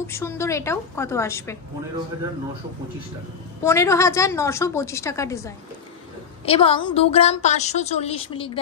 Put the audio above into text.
খুব সুন্দর, এটাও কত আসবে? 15,925 টাকা। 15,925 টাকা ডিজাইন এবং 2 গ্রাম 540 মিলিগ্রাম।